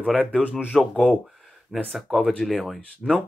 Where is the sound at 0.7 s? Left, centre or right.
Centre.